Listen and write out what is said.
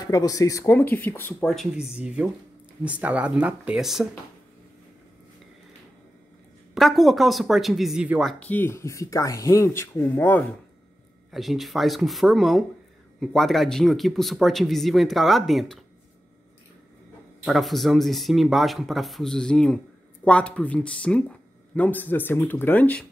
Para vocês como que fica o suporte invisível instalado na peça. Para colocar o suporte invisível aqui e ficar rente com o móvel, a gente faz com formão, um quadradinho aqui para o suporte invisível entrar lá dentro. Parafusamos em cima e embaixo com um parafusozinho 4x25, não precisa ser muito grande.